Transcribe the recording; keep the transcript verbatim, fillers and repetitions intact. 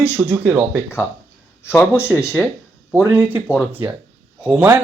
সুযোগের অপেক্ষা, সর্বশেষে পরিণতি পরকীয়ায়। হুমায়ূন।